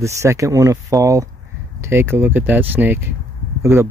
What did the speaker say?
The second one of fall. Take a look at that snake. Look at the